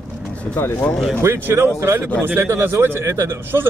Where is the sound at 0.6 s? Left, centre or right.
Left.